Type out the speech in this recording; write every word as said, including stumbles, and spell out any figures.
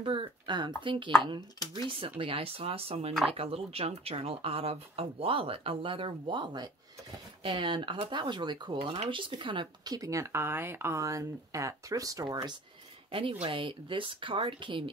Remember um, thinking recently I saw someone make a little junk journal out of a wallet, a leather wallet. And I thought that was really cool. And I was just kind of keeping an eye on at thrift stores. Anyway, this card came